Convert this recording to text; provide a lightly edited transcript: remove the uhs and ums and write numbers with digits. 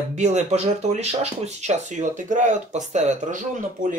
Белые пожертвовали шашку, сейчас ее отыграют, поставят рожон на поле.